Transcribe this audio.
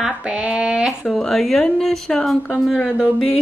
Happy. So, ayan na siya ang camera, Dobby.